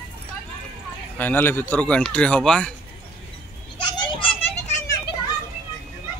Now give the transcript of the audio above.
Finally ଭିତରକୁ entry ହବା।